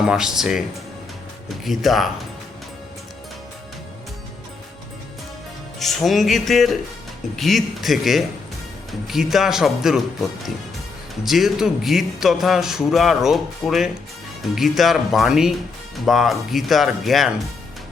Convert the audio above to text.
আসছে গীতা। সঙ্গীতের গীত থেকে গীতা শব্দের উৎপত্তি। যেহেতু গীত তথা সুরারোপ করে গীতার বাণী বা গীতার জ্ঞান।